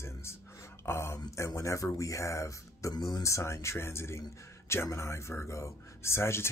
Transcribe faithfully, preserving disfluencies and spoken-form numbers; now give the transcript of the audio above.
Um, and whenever we have the moon sign transiting Gemini, Virgo, Sagittarius,